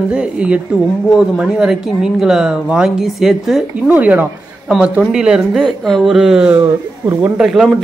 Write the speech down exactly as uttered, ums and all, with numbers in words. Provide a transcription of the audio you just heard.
எட்டு ஒம்பது மணி வரைக்கும் மீன்களை வாங்கி சேர்த்து இன்னொரு இடம் நம்ம தொண்டியிலேருந்து ஒரு ஒரு ஒன்றரை கிலோமீட்டர்.